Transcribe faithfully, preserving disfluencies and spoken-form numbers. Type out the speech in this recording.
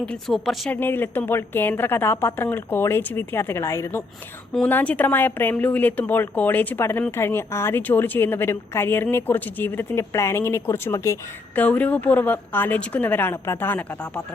Super ശരണ്യയിലെത്തുമ്പോൾ കേന്ദ്ര കഥാപാത്രങ്ങൾ college വിദ്യാർത്ഥികളായിരുന്നു. മൂന്നാം ചിത്രമായ പ്രേംലുവിലെത്തുമ്പോൾ കോളേജ് പഠനം കഴിഞ്ഞ് ആദ്യ ജോലി ചെയ്യുന്നവരും കരിയറിനെക്കുറിച്ച് ജീവിതത്തിന്റെ പ്ലാനിങ്ങിനെക്കുറിച്ചുമൊക്കെ ഗൗരവപൂർവ്വം ആലോചിക്കുന്നവരാണ് പ്രധാന കഥാപാത്രങ്ങൾ.